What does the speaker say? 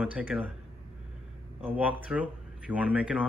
Take a walk through. If you want to make an offer.